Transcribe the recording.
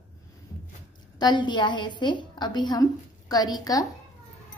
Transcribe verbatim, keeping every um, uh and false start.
तल दिया है इसे। अभी हम करी का।